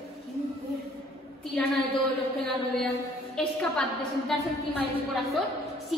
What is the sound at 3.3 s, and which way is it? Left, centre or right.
A woman's voice, centre.